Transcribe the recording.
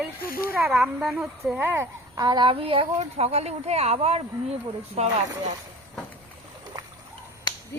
সিঁদুর আর আমদান হচ্ছে, হ্যাঁ। আর আমি এখন সকালে উঠে আবার ঘুমিয়ে পড়েছি। সব আছে আছে।